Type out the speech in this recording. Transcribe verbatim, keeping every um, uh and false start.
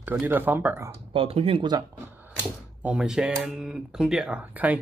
格力的方板啊，报通讯故障。我们先通电啊，看一。